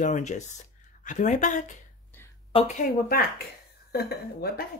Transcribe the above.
Oranges. I'll be right back. Okay, we're back. We're back.